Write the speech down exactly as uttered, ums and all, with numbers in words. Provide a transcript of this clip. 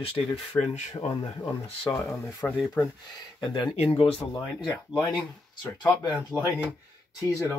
Stated fringe on the on the side, on the front apron, and then in goes the line. Yeah, lining. Sorry, top band lining, tease it out.